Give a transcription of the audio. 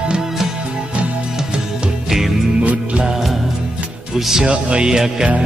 Utim utla usyo ya ka.